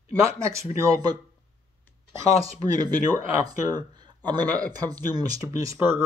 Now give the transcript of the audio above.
Not next video, but possibly the video after, I'm going to attempt to do Mr. Beastburger.